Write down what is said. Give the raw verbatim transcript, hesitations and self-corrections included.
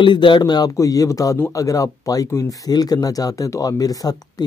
Is that मैं आपको ये बता दूं, अगर आप पाई कॉइन सेल करना चाहते हैं तो आप मेरे साथ।